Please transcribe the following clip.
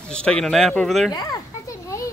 Just taking a nap over there? Yeah. I said hey.